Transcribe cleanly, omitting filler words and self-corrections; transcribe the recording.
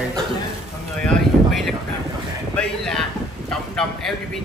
Mọi người ơi, Bi là cộng đồng LGBT.